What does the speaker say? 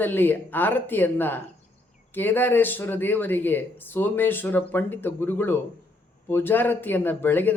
ಅಲ್ಲಿ ಆರತಿಯನ್ನು ಕೇದಾರೇಶ್ವರ ದೇವರಿಗೆ ಸೋಮೇಶ್ವರ ಪಂಡಿತ ಗುರುಗಳು ಪೂಜಾರತಿಯನ್ನು ಬೆಳಗಿದ.